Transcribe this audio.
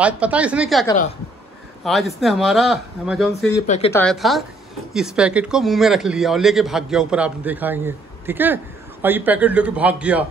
आज पता है इसने क्या करा? आज इसने हमारा अमेज़न से ये पैकेट आया था, इस पैकेट को मुंह में रख लिया और लेके भाग गया ऊपर, आप देखा ये, ठीक है। और ये पैकेट लेके भाग गया।